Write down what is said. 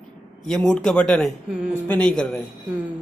ये मोड का बटन है, उस पर नहीं कर रहे हैं।